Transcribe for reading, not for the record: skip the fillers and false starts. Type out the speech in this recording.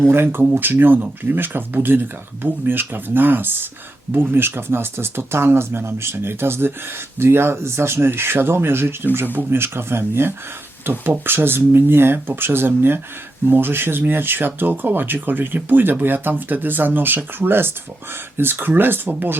Ręką uczynioną, czyli mieszka w budynkach. Bóg mieszka w nas. Bóg mieszka w nas. To jest totalna zmiana myślenia. I teraz, gdy ja zacznę świadomie żyć tym, że Bóg mieszka we mnie, to poprzeze mnie może się zmieniać świat dookoła, gdziekolwiek nie pójdę, bo ja tam wtedy zanoszę Królestwo. Więc Królestwo Boże.